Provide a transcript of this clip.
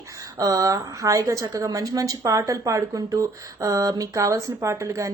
హాయిగా చక్కగా మంచి మంచి పాటలు పాడుకుంటూ మీకు కావాల్సిన పాటలు కానీ.